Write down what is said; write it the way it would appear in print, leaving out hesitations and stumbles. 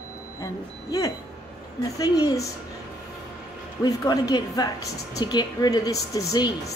And yeah, the thing is, we've got to get vaxxed to get rid of this disease.